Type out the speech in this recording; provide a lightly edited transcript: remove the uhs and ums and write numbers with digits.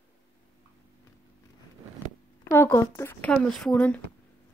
Oh god, the camera's falling.